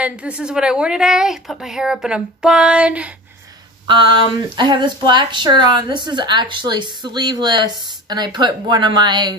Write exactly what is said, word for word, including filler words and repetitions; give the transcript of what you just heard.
And this is what I wore today. Put my hair up in a bun. Um, I have this black shirt on. This is actually sleeveless, and I put one of my